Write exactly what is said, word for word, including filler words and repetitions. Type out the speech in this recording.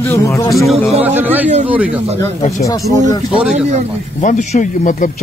अच्छा। वंद मतलब।